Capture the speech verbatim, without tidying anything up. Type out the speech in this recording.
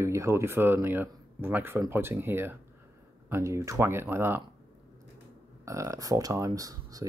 You hold your phone, your microphone pointing here, and you twang it like that uh, four times. So.